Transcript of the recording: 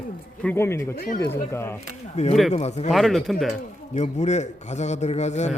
불곰이니까 추운 데 있으니까 물에 근데 여름도 마찬가지야. 발을 넣던데. 여 물에 과자가 들어가잖아.